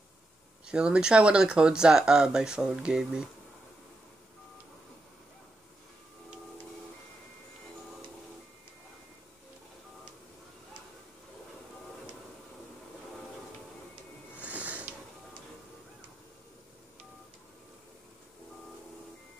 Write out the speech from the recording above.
Here, let me try one of the codes that my phone gave me.